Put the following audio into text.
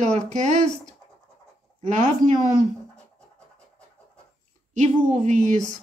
Kezd, lábnyom, ivóvíz.